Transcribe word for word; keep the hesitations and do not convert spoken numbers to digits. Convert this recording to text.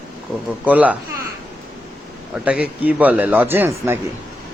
Coca কোলা? হ্যাঁ। ওটাকে কি বলে, লজেন্স নাকি?